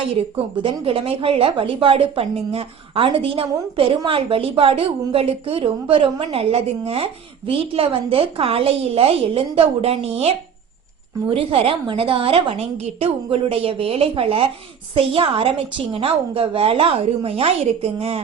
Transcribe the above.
இருக்கும். புதன்கிழமைகள்ல வழிபாடு பண்ணுங்க. அனுதினமும் பெருமாள் வழிபாடு உங்களுக்கு ரொம்ப ரொம்ப நல்லதுங்க. வீட்டில் காலையில எழுந்த உடனே முருகரை மனதார வணங்கிட்டு உங்களுடைய வேலைகளை செய்ய ஆரம்பிச்சிங்கன்னா உங்க வேலை அருமையா இருக்குங்க.